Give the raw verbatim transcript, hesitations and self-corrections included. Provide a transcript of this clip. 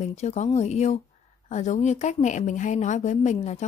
Mình chưa có người yêu. À, giống như cách mẹ mình hay nói với mình là trong.